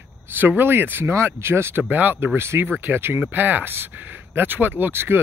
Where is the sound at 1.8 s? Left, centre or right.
Right.